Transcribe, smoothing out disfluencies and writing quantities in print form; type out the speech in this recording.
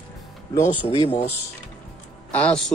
Lo subimos a su